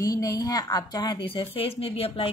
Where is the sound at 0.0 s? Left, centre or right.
Left.